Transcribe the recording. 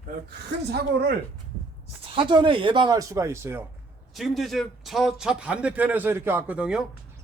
큰 사고를 사전에 예방할 수가 있어요. 지금 이제 차 반대편에서 이렇게 왔거든요.